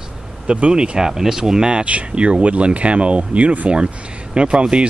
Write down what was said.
The boonie cap, and this will match your woodland camo uniform. The only problem with these